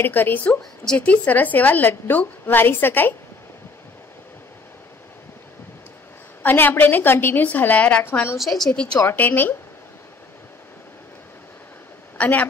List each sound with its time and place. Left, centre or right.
0.0 s a woman's voice: left
6.4 s a woman's voice: left
8.4 s a woman's voice: centre
9.0 s a woman's voice: left
12.2 s a woman's voice: left